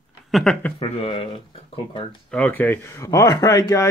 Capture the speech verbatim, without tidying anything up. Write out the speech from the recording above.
For the code cards. Okay. All right, guys.